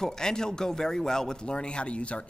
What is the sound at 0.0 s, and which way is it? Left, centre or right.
Speech, centre.